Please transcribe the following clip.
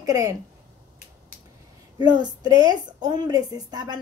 Creen? Los tres hombres estaban